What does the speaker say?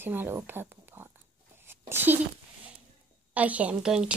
See my little purple part. Okay, I'm going to.